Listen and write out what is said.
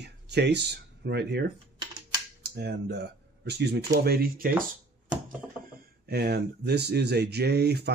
Case right here, and excuse me, 1280 case. And this is a J5.